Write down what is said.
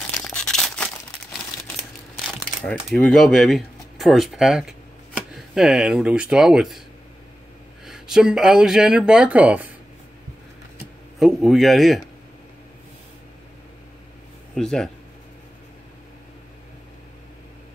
All right, here we go, baby. First pack. And what do we start with? Some Aleksander Barkov. Oh, what we got here? What is that?